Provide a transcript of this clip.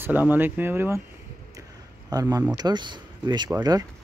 السلام علیکم everyone. Arman Motors, West Border.